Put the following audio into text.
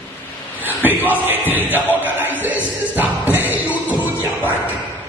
Because it is the organizations that pay you through their bank.